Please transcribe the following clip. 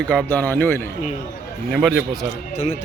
కాపుదానం అన్నీ పోయినాయి. నెంబర్ చెప్పు సార్. 9.